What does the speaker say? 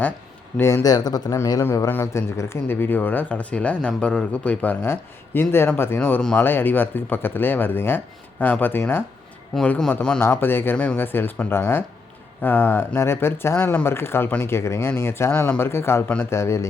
இந்த இடத்த பற்றின மேலும் விவரங்கள் தெரிஞ்சுக்கிறதுக்கு இந்த வீடியோவோட கடைசியில் நம்பருக்கு போய் பாருங்கள். இந்த இடம் பார்த்தீங்கன்னா ஒரு மலை அடிவாரத்துக்கு பக்கத்துலேயே வருதுங்க. பார்த்தீங்கன்னா உங்களுக்கு மொத்தமாக 40 ஏக்கருமே இவங்க சேல்ஸ் பண்ணுறாங்க. நிறைய பேர் சேனல் நம்பருக்கு கால் பண்ணி கேட்குறீங்க. நீங்கள் சேனல் நம்பருக்கு கால் பண்ண தேவையில்லை.